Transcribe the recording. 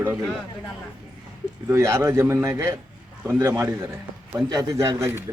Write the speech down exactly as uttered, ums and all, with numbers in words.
ಬಿಡೋದಿಲ್ಲ. ಇದು ಯಾರೋ ಜಮೀನಾಗೆ ತೊಂದರೆ ಮಾಡಿದ್ದಾರೆ. ಪಂಚಾಯತಿ ಜಾಗದಾಗಿದ್ದರೆ.